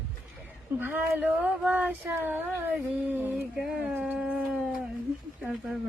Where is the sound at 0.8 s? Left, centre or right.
Right.